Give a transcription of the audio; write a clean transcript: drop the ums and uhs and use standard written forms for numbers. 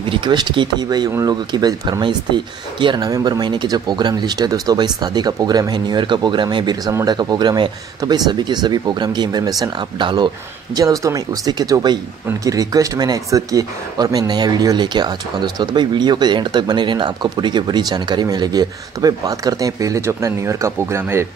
Request की थी भाई, उन लोगों की भाई फरमाइश थी कि यार नवंबर महीने की जो प्रोग्राम लिस्ट है दोस्तों, भाई शादी का प्रोग्राम है, न्यू ईयर का प्रोग्राम है, बिरसा मुंडा का प्रोग्राम है, तो भाई सभी के सभी प्रोग्राम की इन्फॉर्मेशन आप डालो। जी हाँ दोस्तों, मैं उसी के जो भाई उनकी रिक्वेस्ट मैंने एक्सेप्ट की और मैं नया वीडियो लेके आ चुका हूँ दोस्तों। तो भाई वीडियो के एंड तक बने रहना, आपको पूरी की पूरी जानकारी मिलेगी। तो भाई बात करते हैं पहले जो अपना न्यू ईयर का प्रोग्राम है।